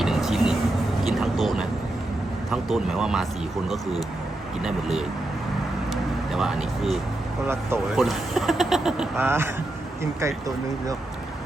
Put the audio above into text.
หนึ่งชิ้นนี่กินทั้งโต๊ะนะ ทั้งโต๊ะหมายว่ามาสี่คนก็คือกินได้หมดเลย แต่ว่าอันนี้คือ คนละโตเลย คน ป้ากินไก่ตัวนึงเดียว